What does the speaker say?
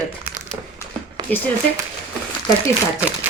ಎಷ್ಟಿರುತ್ತೆ? 30 ಸ್ಯಾಚೆಟ್.